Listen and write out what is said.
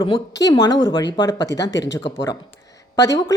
முக்கியமான ஒரு வழிபாடு பற்றி தான் தெரிஞ்சுக்க போகிறோம். பதிவுக்குள்ள.